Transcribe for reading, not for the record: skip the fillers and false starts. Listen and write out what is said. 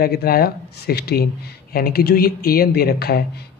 कितना आया 16, यानी कि जो ये an दे रखा है।